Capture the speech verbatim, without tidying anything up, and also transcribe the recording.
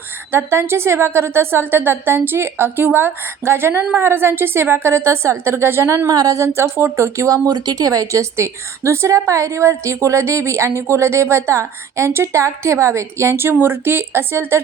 दत्तांची सेवा करत असाल तर दत्तांची किंवा गजानन महाराजांची सेवा करत असाल तर गजानन महाराजांचा फोटो किंवा मूर्ती ठेवायची असते. दुसऱ्या पायरीवरती कुलदेवी आणि कुलदेवता यांचे टाक ठेवावेत. यांची मूर्ती असेल तर.